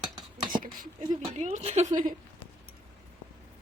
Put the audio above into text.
এটা ভিডিও।